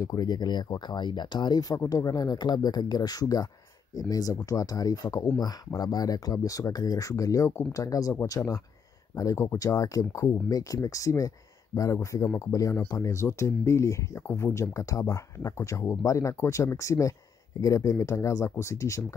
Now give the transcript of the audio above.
Kurejea kwa kawaida. Taarifa kutoka ndani ya klabu ya Kagera Sugar imeweza kutoa taarifa kwa umma mara baada ya klabu ya soka Kagera Sugar leo kumtangaza kuachana na aliyekuwa kocha wake mkuu Mecky Maxime baada ya kufika makubaliano ya pande zote mbili ya kuvunja mkataba na kocha huo. Mbali na kocha Maxime, Kagera pia imetangaza kusitisha.